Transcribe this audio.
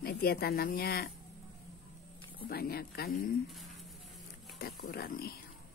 Media tanamnya kebanyakan, kita kurangi.